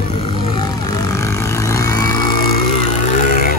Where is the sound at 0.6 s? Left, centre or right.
Centre.